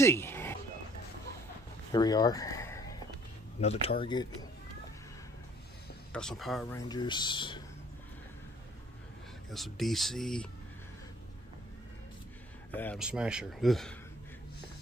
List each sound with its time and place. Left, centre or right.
0.0 s a sound: centre
1.9 s a sound: centre
3.6 s speech: left
6.1 s speech: centre
6.9 s speech: centre
9.5 s speech: centre
12.7 s speech: centre